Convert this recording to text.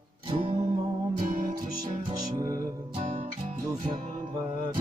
Tout mon être cherche d'où viendra.